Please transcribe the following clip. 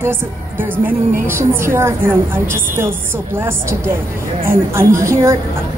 There's many nations here, and I just feel so blessed today. And I'm here.